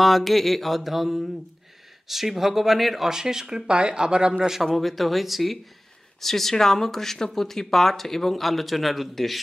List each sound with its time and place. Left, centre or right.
0.0 s a man's voice: centre
3.1 s speech: centre
4.3 s speech: centre
4.7 s a man's voice: centre